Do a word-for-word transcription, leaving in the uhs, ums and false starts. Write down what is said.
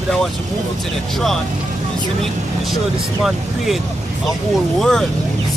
I watch a movie to the Tron, you see me? To show this man create a whole world. You